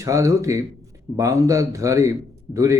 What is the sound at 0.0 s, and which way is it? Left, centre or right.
A man's voice, centre.